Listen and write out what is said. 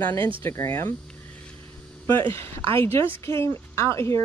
On Instagram. But I just came out here.